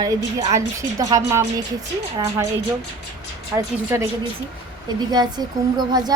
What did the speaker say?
এদিকে আলু সিদ্ধ হাফ মা মেখেছি, আর এই যে আর কিছুটা রেখে দিয়েছি। এদিকে আছে কুমড়ো ভাজা।